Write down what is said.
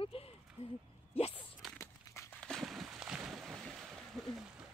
Yes!